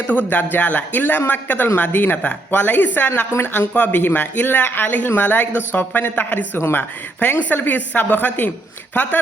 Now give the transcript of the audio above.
দাজ্জালা ইল্লা মাক্কাতাল মাদিনাতা ওয়ালাইসা নাকুমিন আনকা বিহিমা ইল্লা আলাইহিল মালাইকাতু সাফানি তাহরিসুহুমা ফায়ানসাল ফি সাবখাতি।